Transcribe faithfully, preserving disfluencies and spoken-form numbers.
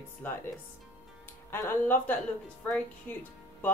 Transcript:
Like this. And I love that look, it's very cute.